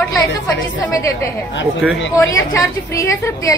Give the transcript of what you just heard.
12500 में देते हैं। Courier charge free है, सिर्फ तेल।